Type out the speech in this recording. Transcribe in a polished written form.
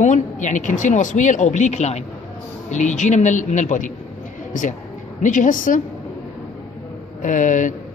يعني continuous ويا ال oblique line اللي يجينا من ال body. زين، نجي هسه.